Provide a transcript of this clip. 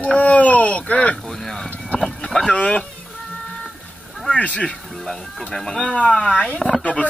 Wow, oke. Maju. Wih sih, lengkung emang. Nah, ini double.